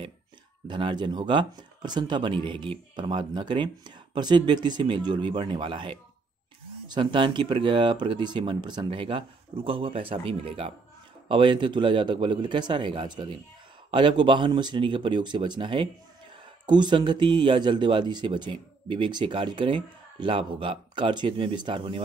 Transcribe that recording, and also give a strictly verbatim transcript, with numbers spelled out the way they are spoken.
धनार्जन होगा, प्रसन्नता बनी रहेगी। प्रमाद न करें। प्रसिद्ध व्यक्ति से मेलजोल भी बढ़ने वाला है। संतान की प्रगति से मन प्रसन्न रहेगा। रुका हुआ पैसा भी मिलेगा। अब अंत तुला जातक वालों के लिए कैसा रहेगा आज का दिन? आज आपको वाहन मशीनरी के प्रयोग से बचना है। कुसंगति या जल्दबाजी से बचें। विवेक से कार्य करें, लाभ होगा। कार्य क्षेत्र में विस्तार होने।